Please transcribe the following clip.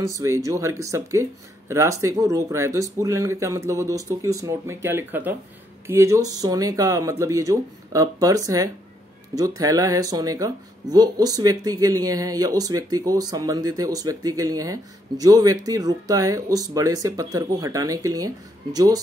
वे, जो हर सबके रास्ते को रोक रहा है। तो इस पूरी लाइन का क्या मतलब है दोस्तों कि उस नोट में क्या लिखा था कि ये जो सोने का मतलब ये जो पर्स है, जो थैला है सोने का, वो उस व्यक्ति के लिए है या उस व्यक्ति को संबंधित है, उस व्यक्ति के लिए है जो व्यक्ति रुकता है उस बड़े से पत्थर को हटाने के लिए जो।